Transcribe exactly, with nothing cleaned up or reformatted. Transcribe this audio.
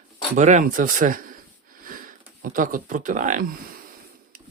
Беремо це все, отак от протираємо.